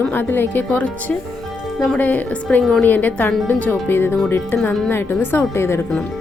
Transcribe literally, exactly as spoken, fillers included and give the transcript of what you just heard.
അതിലേക്ക് കുറച്ച് നമ്മുടെ സ്പ്രിംഗ് ഓണിയന്റെ തണ്ടും ചോപ്പ് ചെയ്തതും കൂടി ഇട്ട് നന്നായിട്ടൊന്ന് സോട്ട് ചെയ്തെടുക്കണം.